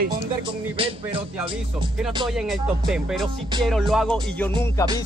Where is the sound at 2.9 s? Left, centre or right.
Centre.